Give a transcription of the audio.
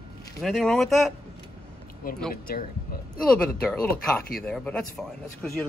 Is there anything wrong with that? A little bit of dirt. But... A little bit of dirt, a little cocky there, but that's fine. That's because you